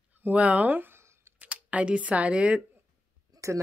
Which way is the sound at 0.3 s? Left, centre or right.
Right.